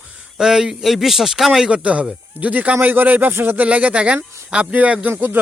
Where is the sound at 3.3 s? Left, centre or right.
Right.